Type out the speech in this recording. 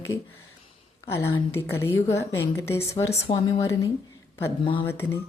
అలాంటి కలియుగ వెంకటేశ్వర స్వామి వారిని, పద్మావతిని.